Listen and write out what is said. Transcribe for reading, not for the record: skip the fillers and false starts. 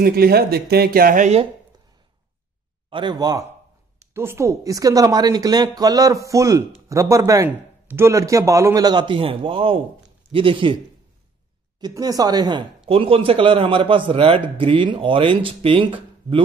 निकली है, देखते हैं क्या है ये। अरे वाह दोस्तों, इसके अंदर हमारे निकले हैं colourful rubber band जो लड़कियां बालों में लगाती हैं। वाह, ये देखिए कितने सारे हैं। कौन कौन से कलर हैं हमारे पास? Red, green, orange, pink, blue.